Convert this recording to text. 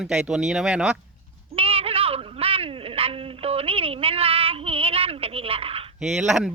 ใจตัวนี้นะแม่เนาะ แม่ท่านออกบ้านอันตัวนี้นี่แม่นว่าเฮลั่นกันอีกละ เฮลั่น